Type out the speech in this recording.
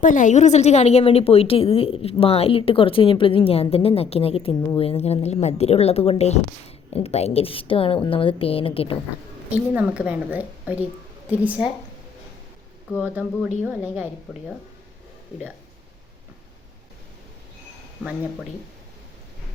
അപ്പോൾ live result കാണിക്കാൻ വേണ്ടി പോയിട്ട് ഇത് വായിലിട്ട് കുറച്ച് കഴിഞ്ഞപ്പോഴത്തേക്കും ഞാൻ തന്നെ നക്കി നക്കി തിന്നു പോയിരുന്നു. കാരണം നല്ല മധുരമുള്ളത് കൊണ്ടേ എനിക്ക് ഭയങ്കര ഇഷ്ടമാണ് ഒന്നാമത് തേനൊക്കെ കേട്ടോ. ഇനി നമുക്ക് വേണ്ടത് ഒരു ഇത്തിരിശ ഗോതമ്പ് പൊടിയോ അല്ലെങ്കിൽ അരിപ്പൊടിയോ ഇടുക, മഞ്ഞൾപ്പൊടി.